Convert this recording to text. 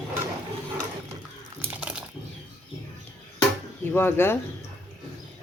ಇವಾಗ.